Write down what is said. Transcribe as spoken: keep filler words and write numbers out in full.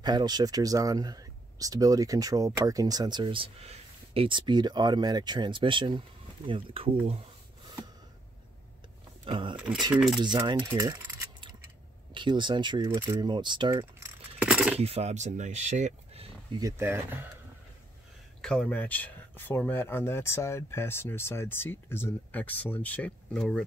Paddle shifters on, stability control, parking sensors, eight-speed automatic transmission. You have the cool uh, interior design here. Keyless entry with the remote start. Key fob's in nice shape. You get that color match floor mat on that side. Passenger side seat is in excellent shape. No rips.